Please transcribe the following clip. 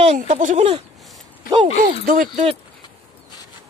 Yan, tapusin mo na. Go, go, do it, do it.